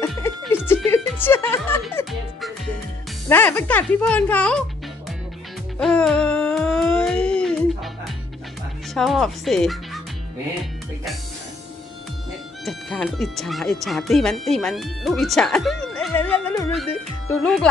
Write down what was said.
ได้ไปกัดพี่เพลินเขา เอ้ย ชอบสิ นี่ไปกัด จัดการอิจฉาอิจฉาตีมันตีมันลูกอิจฉา ดูลูก